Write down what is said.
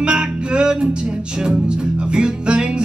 My good intentions, a few things.